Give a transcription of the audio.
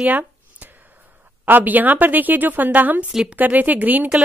लिया। अब यहाँ पर देखिए जो फंदा हम स्लिप कर रहे थे ग्रीन कलर।